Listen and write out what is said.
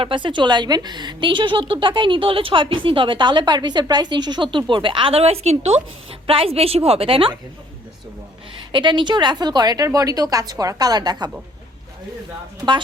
পারপাসে চলে আসবেন। 370 টাকায় নিতে হলে 6 পিস নিতে হবে, তাহলে পার পিসের প্রাইস 370 পড়বে, আদারওয়াইজ কিন্তু প্রাইস বেশি হবে, তাই না? দেখেন, just wow. এটা নিচেও র্যাফেল করা, এটার বডিতেও কাজ করা। কালার দেখাবো।